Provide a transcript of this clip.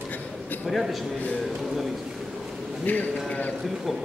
Порядочные журналисты, они целиком.